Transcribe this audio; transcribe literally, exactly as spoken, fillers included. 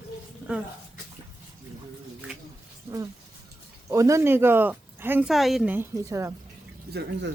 응. 응. 오늘 이거 행사 있네, 이 사람. 이 사람 행사.